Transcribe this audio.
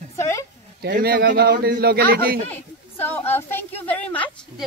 Sorry? Tell me about this locality. Okay. So thank you very much.